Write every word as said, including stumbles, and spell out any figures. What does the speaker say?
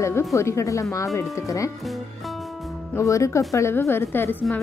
அளவு பொரிகடலை மாவு எடுத்துக்கிறேன். ஒரு கப் அளவு வறுத்த அரிசி மாவு.